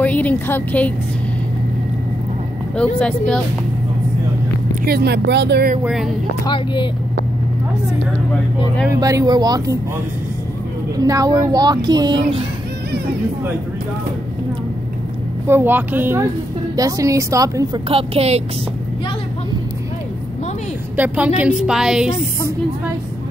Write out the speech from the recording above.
We're eating cupcakes. Oops, I spilled. Here's my brother. We're in Target. There's everybody. We're walking. Now we're walking. Like $3. We're walking. Destiny stopping for cupcakes. Yeah, they're pumpkin spice. Mommy. They're pumpkin spice. Pumpkin spice.